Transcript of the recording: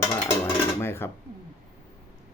ว่าอร่อยหรือไม่ครับ